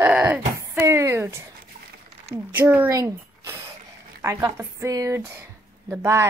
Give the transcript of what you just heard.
Food. Drink. I got the food, the bag.